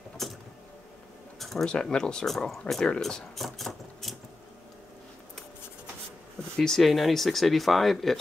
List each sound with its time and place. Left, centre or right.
0.2 s vehicle: centre
1.4 s a sound: centre
1.7 s speech: centre
2.3 s speech: centre
3.0 s speech: centre
3.3 s a sound: centre
6.5 s speech: centre
6.8 s speech: centre